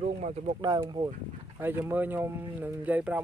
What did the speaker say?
រូងមកសបុកដែរបងប្អូន។ ហើយចាំមើលខ្ញុំនឹងនិយាយប្រាប់។